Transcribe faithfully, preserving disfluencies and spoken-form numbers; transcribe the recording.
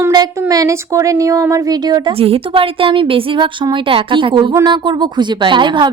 তোমরা একটু ম্যানেজ করে নিও আমার ভিডিওটা। যেহেতু বাড়িতে আমি বেশিরভাগ সময়টা একা থাকি, করবো না করব খুঁজে পাই না, তাই।